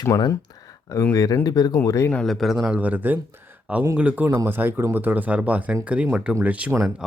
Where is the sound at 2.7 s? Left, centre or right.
Right.